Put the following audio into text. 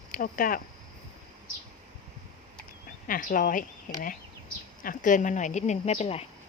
99อ่ะ100เห็นไหม อ่ะเกินมาหน่อยนิดนึงไม่เป็นไร